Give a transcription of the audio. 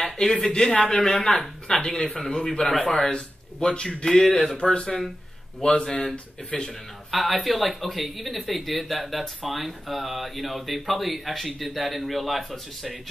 Even if it did happen, I mean, I'm not digging it from the movie, but as far as what you did as a person wasn't efficient enough. I feel like, okay, even if they did that, that's fine. You know, they probably actually did that in real life, let's just say.